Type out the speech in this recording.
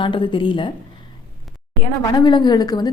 தெரியல. ஏன்னா வனவிலங்குகளுக்கு வந்து